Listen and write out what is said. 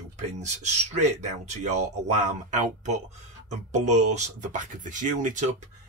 Pins straight down to your alarm output and blows the back of this unit up.